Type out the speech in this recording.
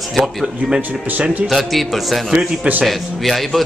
What, you mentioned a percentage? 30%. 30%. Yes, we are able.